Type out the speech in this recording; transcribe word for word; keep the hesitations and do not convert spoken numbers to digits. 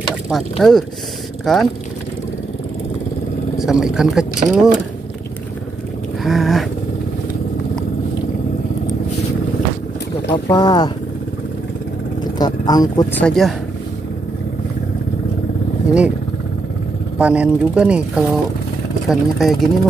Dapat, eh, kan? Sama ikan kecil, lur. Hah. Gak apa-apa, kita angkut saja. Ini panen juga nih kalau ikannya kayak gini, lur.